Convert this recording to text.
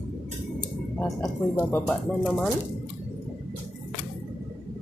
At ako'y bababa na naman.